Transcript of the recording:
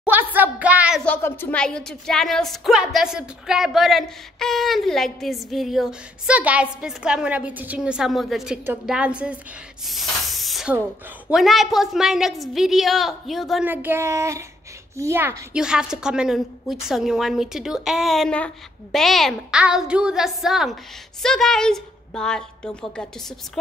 What's up guys, welcome to my YouTube channel. Scrap the subscribe button and like this video. So guys, basically I'm gonna be teaching you some of the TikTok dances. So when I post my next video, you're gonna get, yeah, you have to comment on which song you want me to do, and bam, I'll do the song. So guys, bye. Don't forget to subscribe.